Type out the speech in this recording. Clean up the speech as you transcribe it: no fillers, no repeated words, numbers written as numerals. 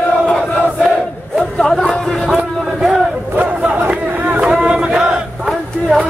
معتصم، في كل مكان، في كل مكان.